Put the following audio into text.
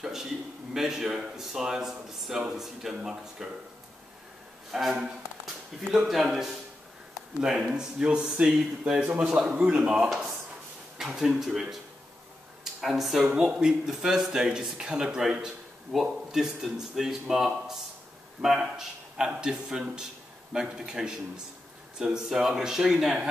To actually measure the size of the cells you see down the microscope. And if you look down this lens, you'll see that there's almost like ruler marks cut into it. And so the first stage is to calibrate what distance these marks match at different magnifications. So I'm going to show you now.